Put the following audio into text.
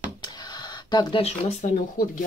Так, дальше у нас с вами уход.